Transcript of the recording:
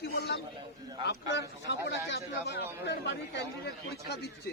কি বললাম, আপনার সাপোর্ট আছে, আপনার বাড়ির ক্যান্ডিডেট পরীক্ষা দিচ্ছে।